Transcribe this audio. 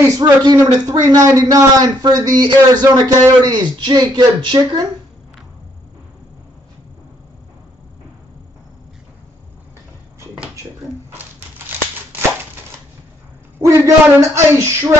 Base rookie number 399 for the Arizona Coyotes, Jakob Chychrun. Jakob Chychrun. We've got an Ice Shred.